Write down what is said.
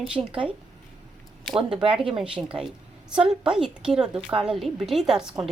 ಮೆಣಸಿನ್ಕಾಯಿ, ಒಂದು ಬ್ಯಾಡಗಿ ಮೆಣಸಿನ್ಕಾಯಿ, ಸ್ವಲ್ಪ ಇತ್ಕಿರೋದು ಕಾಳಲ್ಲಿ ಬಿಳಿ ದಾರಿಸ್ಕೊಂಡಿದ್ದೀನಿ.